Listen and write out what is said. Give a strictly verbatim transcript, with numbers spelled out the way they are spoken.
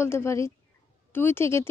বলতে পারি দুই থেকে।